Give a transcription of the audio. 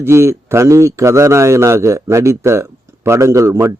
தனி கதாநாயகனாக நடித்த படங்கள்.